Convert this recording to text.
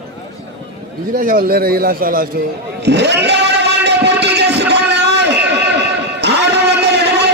విజిలేసే వాళ్ళు లేరు ఈ లాస్ట్ లాస్ట్. రెండవ రౌండ్ పూర్తి చేసుకున్నారు. 600 అడుగుల.